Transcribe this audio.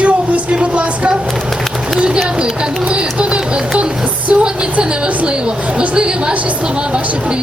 Оплески, будь ласка. Дуже дякую. Я думаю, то сьогодні це не важливо. Важливі ваші слова, ваші привітання.